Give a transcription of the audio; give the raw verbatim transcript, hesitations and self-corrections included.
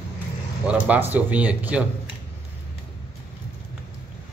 Agora basta eu vir aqui, ó.